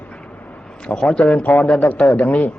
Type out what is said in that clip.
ขอเจริญพรท่านดรดังนี้